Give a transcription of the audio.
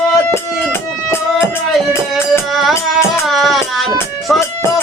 দুঃখ নাই রে আর। সত্য।